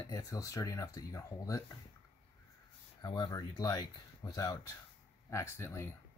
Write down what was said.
It feels sturdy enough that you can hold it however you'd like without accidentally